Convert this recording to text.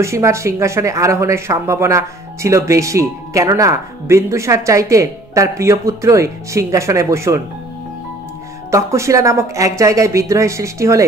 সুসীমার সিংহাসনে আরোহণের সম্ভাবনা ছিল বেশি, কেননা বিন্দুসার চাইতে তার প্রিয় পুত্রই সিংহাসনে বসুন। তক্ষশিলা নামক এক জায়গায় বিদ্রোহের সৃষ্টি হলে